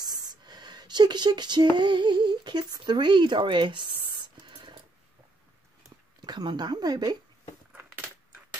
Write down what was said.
Shake, shake, shake. It's 3, Doris. Come on down, baby.